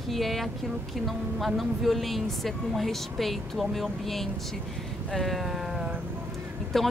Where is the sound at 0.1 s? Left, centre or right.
Centre.